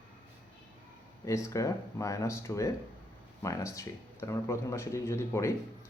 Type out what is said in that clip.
A square minus two a minus three। তাহলে আমরা প্রথম রাশিটি যদি করি।